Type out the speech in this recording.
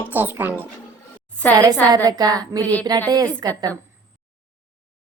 చేసుకోండి. సరే శారదక్క, మీరు చెప్పినట్టే చేసుకత్తాం.